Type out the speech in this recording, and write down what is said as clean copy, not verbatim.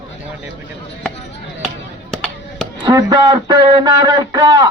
सिद्धार्थ येणार आहे का?